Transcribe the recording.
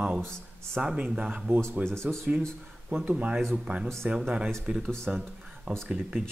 Maus sabem dar boas coisas a seus filhos, quanto mais o Pai no céu dará Espírito Santo aos que lhe pedirem.